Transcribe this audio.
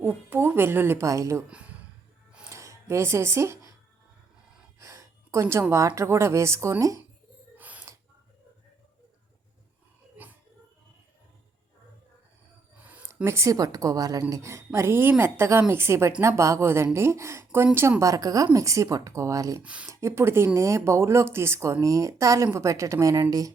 ఉప్పు, వెల్లుల్లిపాయలు వేసేసి కొంచెం వాటర్ కూడా వేసుకొని మిక్సీ పట్టుకోవాలండి. మరీ మెత్తగా మిక్సీ పట్టినా బాగోదండి, కొంచెం బరకగా మిక్సీ పట్టుకోవాలి. ఇప్పుడు దీన్ని బౌల్లోకి తీసుకొని తాలింపు పెట్టడమేనండి.